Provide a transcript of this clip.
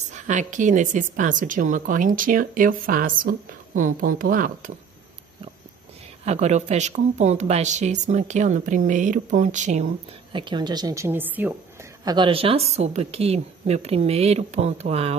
Aqui nesse espaço de uma correntinha, eu faço um ponto alto. Agora, eu fecho com um ponto baixíssimo aqui, ó, no primeiro pontinho, aqui onde a gente iniciou. Agora, já subo aqui meu primeiro ponto alto.